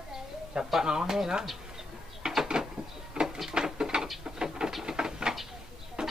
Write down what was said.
Capak nah ni nah.